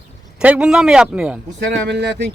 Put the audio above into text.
Tek bundan mı yapmıyorsun? Bu sene milletin.